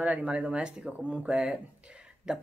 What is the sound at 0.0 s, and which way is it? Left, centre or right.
Speech, right.